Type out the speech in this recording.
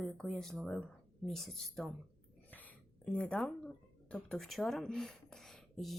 Яку я зловив місяць тому. Недавно, тобто вчора,